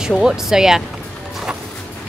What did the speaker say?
Short, so yeah.